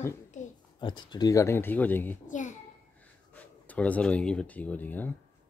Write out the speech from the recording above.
अच्छा, चुटकी काटेंगे ठीक हो जाएगी। थोड़ा सा रोएंगी फिर ठीक हो जाएगी। हाँ।